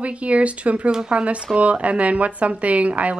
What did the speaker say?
Years to improve upon this goal, and then what's something I